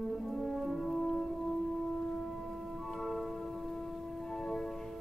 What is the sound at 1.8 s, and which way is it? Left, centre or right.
Music, centre.